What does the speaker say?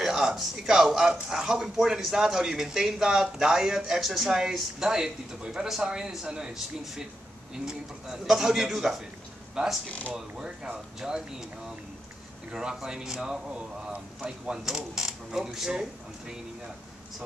Abs. Ikaw, how important is that? How do you maintain that? Diet, exercise? Diet, Tito Boy. Pero sa akin is ano eh, just being fit. Yun yung importante. But how do you do that? Fit. Basketball, workout, jogging, nag-rock climbing na ako, taekwondo for my new soap. I'm training na. So,